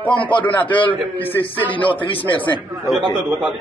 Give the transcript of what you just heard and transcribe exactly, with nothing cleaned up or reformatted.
Comme coordonnateur, qui c'est Célinor Tris Mersin.